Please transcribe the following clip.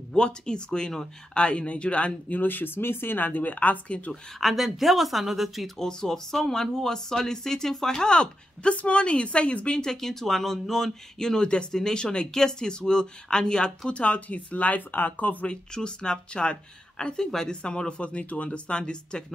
What is going on in Nigeria? And, you know, she's missing, and they were asking to. And then there was another tweet also of someone who was soliciting for help. This morning, he said he's being taken to an unknown, you know, destination against his will, and he had put out his live coverage through Snapchat. I think by this time, all of us need to understand this technology.